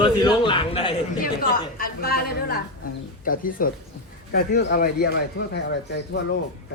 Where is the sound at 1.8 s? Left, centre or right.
Left.